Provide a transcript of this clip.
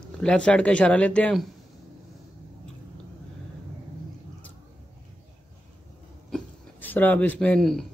Left side का इशारा लेते हैं इस तरह। अब इसमें।